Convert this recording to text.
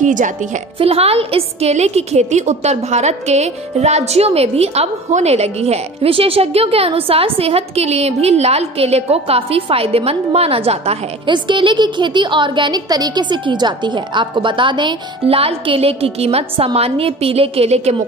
की जाती है। फिलहाल इस केले की खेती उत्तर भारत के राज्यों में भी अब होने लगी है। विशेषज्ञों के अनुसार सेहत के लिए भी लाल केले को काफी फायदेमंद माना जाता है। इस केले की खेती ऑर्गेनिक तरीके से की जाती है। आपको बता दें, लाल केले की कीमत सामान्य पीले केले के